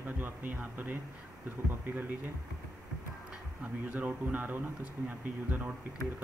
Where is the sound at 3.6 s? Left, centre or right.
Right.